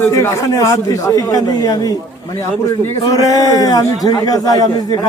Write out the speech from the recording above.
যেখানে হাতি সেখানেই আমি, ওরে আমি ঠেকা যাই, আমি যেখানে।